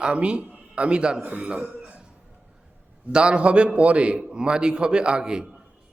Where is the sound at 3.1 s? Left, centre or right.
Centre.